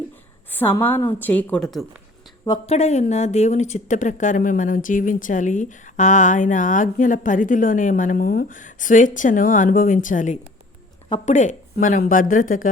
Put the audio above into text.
సమానం చేయకూడదు. ఒక్కడై ఉన్న దేవుని చిత్త ప్రకారమే మనం జీవించాలి. ఆయన ఆజ్ఞల పరిధిలోనే మనము స్వేచ్ఛను అనుభవించాలి. అప్పుడే మనం భద్రతగా.